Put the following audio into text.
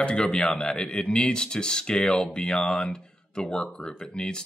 To go beyond that. It needs to scale beyond the work group. It needs